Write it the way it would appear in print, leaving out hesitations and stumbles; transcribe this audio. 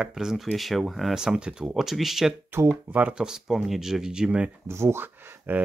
Tak prezentuje się sam tytuł. Oczywiście tu warto wspomnieć, że widzimy dwóch